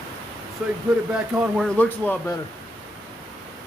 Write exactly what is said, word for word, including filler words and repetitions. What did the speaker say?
So you can put it back on where it looks a lot better.